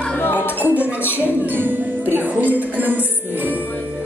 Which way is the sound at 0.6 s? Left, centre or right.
Right.